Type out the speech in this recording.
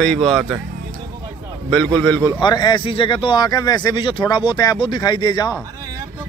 सही बात है, बिल्कुल बिल्कुल। और ऐसी जगह तो आके वैसे भी जो थोड़ा बहुत है वो दिखाई दे जा। अरे।